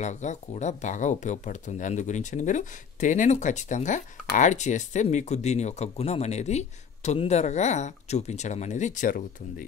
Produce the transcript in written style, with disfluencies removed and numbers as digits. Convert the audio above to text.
కూడా బాగా ఉపయోగపడుతుంది. అందు గురించి మీరు తేనెను ఖచ్చితంగా యాడ్ చేస్తే మీకు దీని యొక్క గుణం అనేది తొందరగా చూపించడం అనేది జరుగుతుంది.